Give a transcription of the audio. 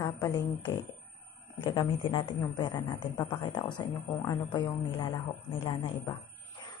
Palengke. Gagamitin natin yung pera natin. Papakita ko sa inyo kung ano pa yung nilalahok nila na iba.